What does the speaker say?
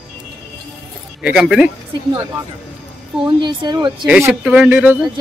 ఏ company? Signal. Phone చేశారు, వచ్చి. ఏ shift పోయండి ఈరోజు?